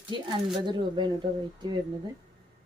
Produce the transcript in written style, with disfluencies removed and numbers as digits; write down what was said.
50 രൂപയാണ് കേട്ടോ റേറ്റ് വരുന്നത്.